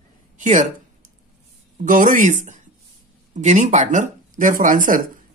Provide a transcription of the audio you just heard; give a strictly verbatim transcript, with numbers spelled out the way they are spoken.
Here Gaurav is gaining partner, therefore answer.